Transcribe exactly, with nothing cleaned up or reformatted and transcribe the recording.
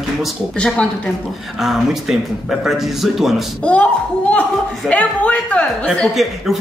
Aqui em Moscou. Já quanto tempo? Há muito tempo. É para dezoito anos. Oh, oh, é muito! Você... É porque eu